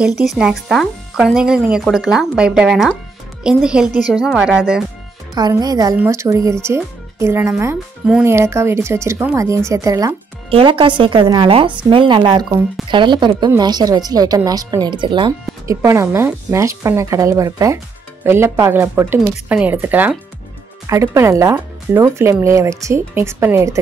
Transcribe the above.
Healthy snacks தான், குழந்தைங்களுக்கு நீங்கள் கொடுக்கலாம், பயப்பட வேணாம். எந்த ஹெல்த் இஷ்யூஸும் வராது. பாருங்கள், இது ஆல்மோஸ்ட் உருகிருச்சு. இதில் நம்ம 3 ஏலக்காய் இடித்து வச்சுருக்கோம், அதையும் சேர்த்துடலாம். ஏலக்காய் சேர்க்கறதுனால ஸ்மெல் நல்லாயிருக்கும். கடலைப்பருப்பு மேஷர் வச்சு லைட்டாக மேஷ் பண்ணி எடுத்துக்கலாம். இப்போ நம்ம மேஷ் பண்ண கடலைப்பருப்பை வெள்ளைப்பாகில் போட்டு மிக்ஸ் பண்ணி எடுத்துக்கலாம். அடுப்பை நல்லா லோ ஃப்ளேம்லேயே வச்சு மிக்ஸ் பண்ணி எடுத்துக்கலாம்.